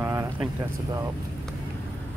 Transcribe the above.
I think that's about